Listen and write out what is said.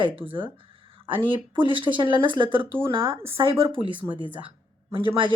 आहे तुझं आणि पोलीस स्टेशनला नसलं तर तू ना सायबर पोलीसमध्ये जा. म्हणजे माझ्या.